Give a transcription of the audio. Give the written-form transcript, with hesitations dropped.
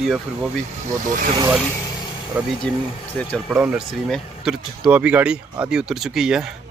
है, फिर वो भी वो दोस्त से बनवा ली। और अभी जिम से चल पड़ा हूँ नर्सरी में। तो अभी गाड़ी आधी उतर चुकी है।